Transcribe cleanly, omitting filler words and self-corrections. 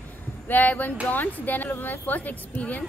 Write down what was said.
where I won bronze. Then my first experience.